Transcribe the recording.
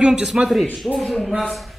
Пойдемте смотреть, что же у нас.